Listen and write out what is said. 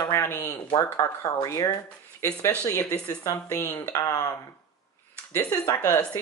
Surrounding work or career, especially if this is something, this is like a